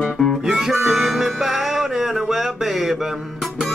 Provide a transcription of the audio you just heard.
You can meet me about anywhere, baby.